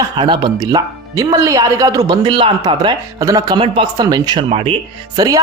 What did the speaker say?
ಹಣ ಬಂದಿಲ್ಲ. ನಿಮ್ಮಲ್ಲಿ ಯಾರಿಗಾದ್ರೂ ಬಂದಿಲ್ಲ ಅಂತಾದ್ರೆ ಅದನ್ನ ಕಮೆಂಟ್ ಬಾಕ್ಸ್ ನಲ್ಲಿ ಮೆನ್ಷನ್ ಮಾಡಿ. ಸರಿಯಾದ.